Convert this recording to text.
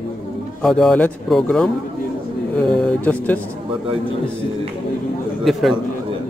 Adalet program, justice But I mean, is different. Yeah.